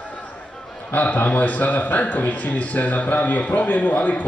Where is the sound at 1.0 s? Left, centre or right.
Left.